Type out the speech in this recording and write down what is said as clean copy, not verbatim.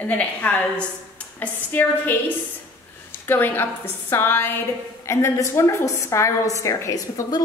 And then it has a staircase going up the side, and then this wonderful spiral staircase with a little